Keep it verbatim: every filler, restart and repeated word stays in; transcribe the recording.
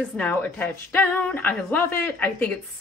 Is now attached down. I love it. I think it's